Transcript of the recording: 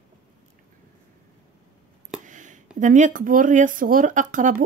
إذا يكبر، يصغر، أقرب.